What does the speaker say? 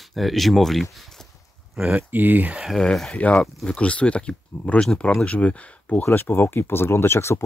zimowli. I ja wykorzystuję taki mroźny poranek, żeby pouchylać powałki i pozaglądać, jak są